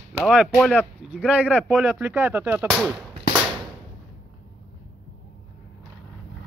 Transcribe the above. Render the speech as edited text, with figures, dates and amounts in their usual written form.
Давай, поле, играй, играй, поле отвлекает, а ты атакуй.